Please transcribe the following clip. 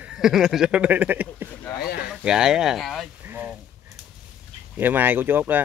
Đi đi. Gãy á. Ghệ mai của chú Út đó.